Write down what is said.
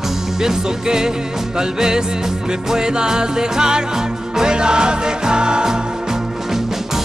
Pienso que tal vez me puedas dejar, puedas dejar.